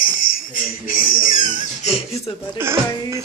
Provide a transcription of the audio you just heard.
He's about to cry.